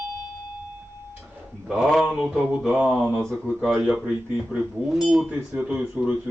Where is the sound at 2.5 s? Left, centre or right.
Right.